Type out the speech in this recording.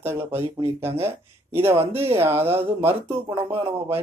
பதிவு பண்ணியிருக்காங்க. இதை வந்து அதாவது மருத்துவ குணமாக நம்ம